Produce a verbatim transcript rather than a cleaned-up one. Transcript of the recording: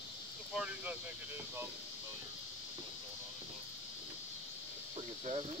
The parties I think it is, I'm familiar with what's going on as well. Pretty good size.